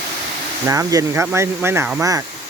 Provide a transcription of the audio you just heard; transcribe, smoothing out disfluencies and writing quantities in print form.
น้ำเย็นครับไม่หนาวมาก